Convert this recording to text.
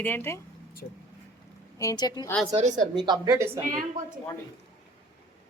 ఇదేంటి? ఏం చట్నీ? సరే సార్, మీకు అప్డేట్ ఇస్తాను మార్నింగ్.